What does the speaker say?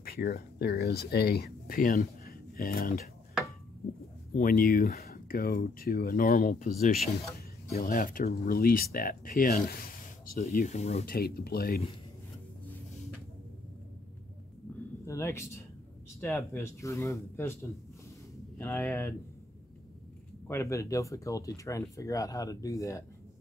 Here there is a pin, and when you go to a normal position, you'll have to release that pin so that you can rotate the blade. The next step is to remove the piston, and I had quite a bit of difficulty trying to figure out how to do that.